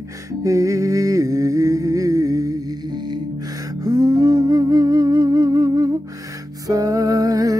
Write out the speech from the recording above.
Ooh, find.